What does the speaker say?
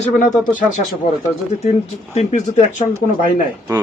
হিসেবে না তো 750 পড়ে। তা যদি তিন পিস যদি একসঙ্গে কোনো ভাই নাই।